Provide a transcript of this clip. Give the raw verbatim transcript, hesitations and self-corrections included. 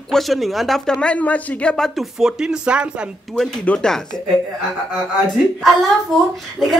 Questioning. And after nine months, she gave birth to fourteen sons and twenty daughters. Eh, eh, a- a- ati Alafu like.